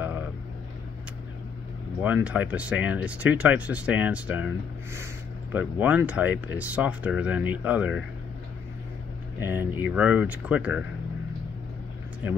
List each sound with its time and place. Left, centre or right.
0.0 s vehicle: centre
2.0 s speech: centre
9.4 s speech: centre